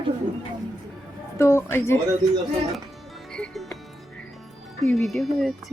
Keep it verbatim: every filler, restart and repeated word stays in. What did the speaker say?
তো এই যে তুই ভিডিও করে যাচ্ছিস।